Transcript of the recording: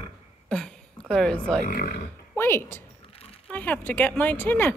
Clara's like, wait, I have to get my dinner.